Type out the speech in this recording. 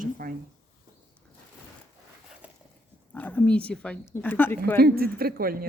Файні. А мені ці файні. Які прикольні. Ці прикольні.